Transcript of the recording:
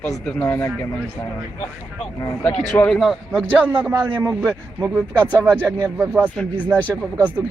Pozytywną energię moim zdaniem. No, taki człowiek, no gdzie on normalnie mógłby pracować, jak nie we własnym biznesie, po prostu.